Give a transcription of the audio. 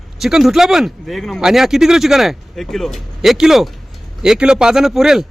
Chicken धुतला पण. एक number. आणि हा किती किलो चिकन आहे? 1 kilo. 1 kilo. 1 kilo 5 जणात पुरेल.